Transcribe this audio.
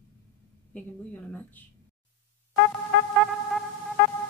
Pink and blue, you wanna match?